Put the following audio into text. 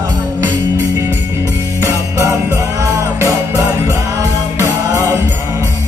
Ba, ba, ba, ba, ba, ba, ba.